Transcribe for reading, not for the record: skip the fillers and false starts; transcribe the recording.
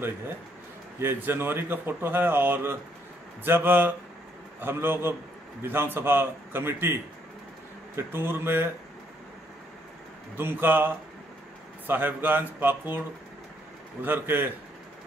रही है। ये जनवरी का फोटो है और जब हम लोग विधानसभा कमेटी के टूर में दुमका, साहेबगंज, पाकुड़ उधर के।